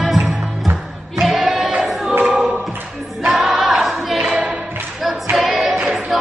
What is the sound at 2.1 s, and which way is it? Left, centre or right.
Choir, right.